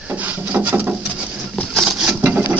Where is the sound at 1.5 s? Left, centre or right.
Centre.